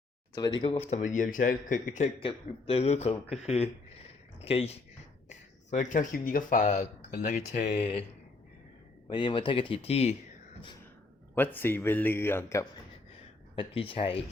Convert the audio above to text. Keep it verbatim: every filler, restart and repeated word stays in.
สวัสดีครับผมสวัสดีใช่เคยก็แค่กับตัวของก็คือ โอเค เมื่อชอบคลิปนี้ก็ฝากกดไลค์กดแชร์ วันนี้มาท่านกฐินที่ วัดศรีเวเรืองกับ วัดพิชัย